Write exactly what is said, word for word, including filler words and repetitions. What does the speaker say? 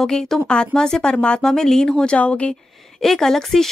तुम आत्मा से परमात्मा में लीन हो जाओगे। एक अलग सी।